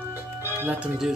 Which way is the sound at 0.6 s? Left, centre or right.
Centre.